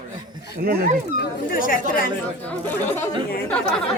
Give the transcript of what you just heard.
ఉండు శరత్ రాని.